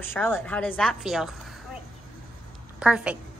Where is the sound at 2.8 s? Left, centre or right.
Centre.